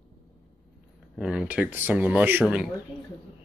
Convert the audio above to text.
I'm going to take some of the mushroom and